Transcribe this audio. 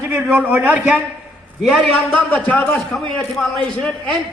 Bir rol oynarken diğer yandan da çağdaş kamu yönetimi anlayışının en